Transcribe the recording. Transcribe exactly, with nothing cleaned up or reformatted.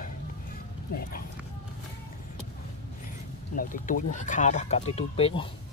នេះនៅតិចតួចខាតកាត់តិចតួចពេក។